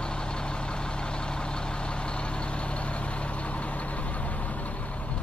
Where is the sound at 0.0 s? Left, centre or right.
Left.